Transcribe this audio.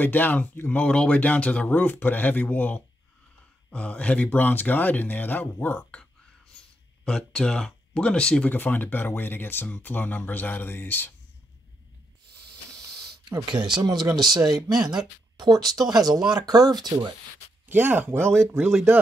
Down, you can mow it all the way down to the roof, put a heavy wall, a heavy bronze guide in there. That would work. But we're going to see if we can find a better way to get some flow numbers out of these. Okay, someone's going to say, man, that port still has a lot of curve to it. Yeah, well, it really does.